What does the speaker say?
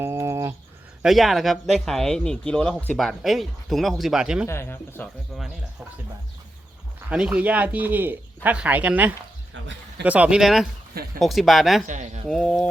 แล้วหญ้าล่ะครับ ได้ขายนี่กิโลละ60 บาท เอ้ยถุงละ60 บาทใช่ไหม ใช่ครับกระสอบประมาณนี้แหละ60 บาท อันนี้คือหญ้าที่ถ้าขายกันนะ ครับ กระสอบนี้เลยนะ60 บาทนะ ใช่ครับ โอ้